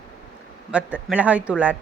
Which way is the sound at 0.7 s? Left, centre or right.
Centre.